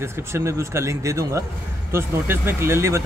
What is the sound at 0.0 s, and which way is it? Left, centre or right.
A man's voice, right.